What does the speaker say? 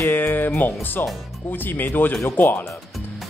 猛兽，估计没多久就挂了。